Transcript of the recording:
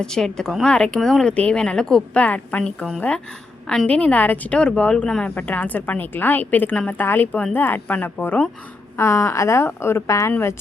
அரைச்சி எடுத்துக்கோங்க. அரைக்கும் போது உங்களுக்கு தேவையான அளவுக்கு உப்பை ஆட் பண்ணிக்கோங்க. அண்ட் then இதை அரைச்சிட்டு ஒரு பவுலுக்கு நம்ம இப்போ ட்ரான்ஸ்ஃபர் பண்ணிக்கலாம். இப்போ இதுக்கு நம்ம தாளிப்பு வந்து ஆட் பண்ண போகிறோம். அதாவது ஒரு பேன் வச்சு.